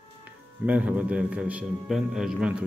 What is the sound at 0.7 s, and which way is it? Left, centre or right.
A man's voice, centre.